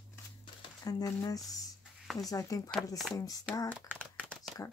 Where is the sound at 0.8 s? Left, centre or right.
Left.